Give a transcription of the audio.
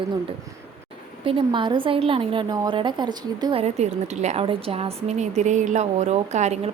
പിന്നെ മറു സൈഡിലാണെങ്കിലോ നോറയുടെ കരച്ചിൽ ഇതുവരെ തീർന്നിട്ടില്ല. അവിടെ ജാസ്മിനെതിരെയുള്ള ഓരോ കാര്യങ്ങൾ.